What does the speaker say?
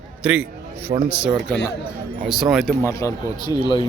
3. Funds ఎవరికన్నా అవసరం అయితే మాట్లాడుకోవచ్చు. ఇలా.